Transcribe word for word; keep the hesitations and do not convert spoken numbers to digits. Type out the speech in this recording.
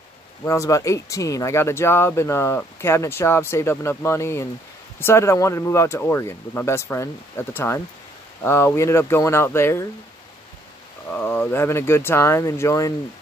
When I was about eighteen, I got a job in a cabinet shop, saved up enough money, and decided I wanted to move out to Oregon with my best friend at the time. Uh, we ended up going out there, uh, having a good time, enjoying.